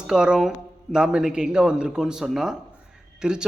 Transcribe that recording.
நமஸ்காரம். நாம் இன்றைக்கி எங்கே வந்திருக்கோம்னு சொன்னால்,